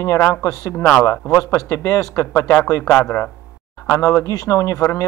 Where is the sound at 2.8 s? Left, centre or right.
Left.